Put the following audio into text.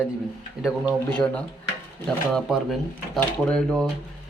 দিবেন, এটা কোনো বিষয় না, এটা আপনারা পারবেন। তারপরে হইলো।